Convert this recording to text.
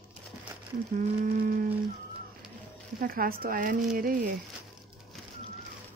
इतना खास तो आया नहीं है रे ये।